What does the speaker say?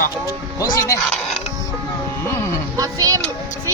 เบิ่งซิมแหน่ เอาซิม